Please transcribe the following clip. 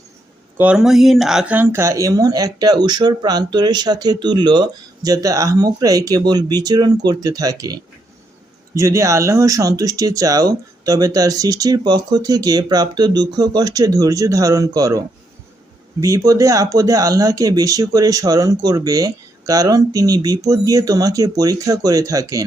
কর্মহীন আকাঙ্ক্ষা এমন একটা ঊষর প্রান্তরের সাথে তুল্য, যাতে আহম্মকরাই কেবল বিচরণ করতে থাকে। যদি আল্লাহর সন্তুষ্টি চাও, তবে তার সৃষ্টির পক্ষ থেকে প্রাপ্ত দুঃখ কষ্টে ধৈর্য ধারণ করো। বিপদে আপদে আল্লাহকে বেশি করে স্মরণ করবে, কারণ তিনি বিপদ দিয়ে তোমাকে পরীক্ষা করে থাকেন।